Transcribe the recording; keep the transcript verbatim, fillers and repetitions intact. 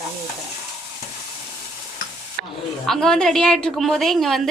அங்கே வந்து ரெடி ஆகிட்டு இருக்கும்போதே இங்கே வந்து.